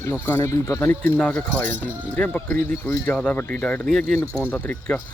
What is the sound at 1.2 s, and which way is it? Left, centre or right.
Speech, centre.